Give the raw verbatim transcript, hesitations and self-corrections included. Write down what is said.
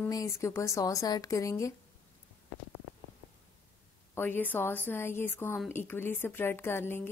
में इसके ऊपर सॉस ऐड करेंगे और ये सॉस जो है ये इसको हम इक्वली स्प्रेड कर लेंगे।